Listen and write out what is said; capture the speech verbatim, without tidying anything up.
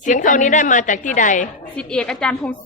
เสียงโทนี้ได้มาจากที่ใด ศิษย์เอกอาจารย์พง